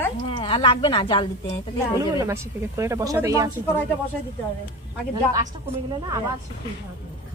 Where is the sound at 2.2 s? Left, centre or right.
Centre.